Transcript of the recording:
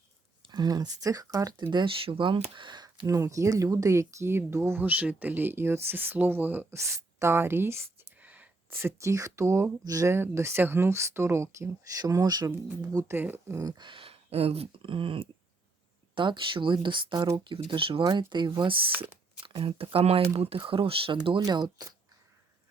З цих карт іде, що вам, ну, є люди, які довгожителі. І оце слово "старість" — це ті, хто вже досягнув 100 років, що може бути так, що ви до 100 років доживаєте, і у вас така має бути хороша доля. От.